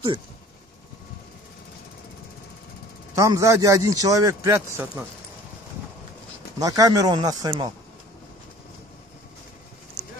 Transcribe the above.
Ты. Там сзади один человек прятался от нас. На камеру он нас снимал.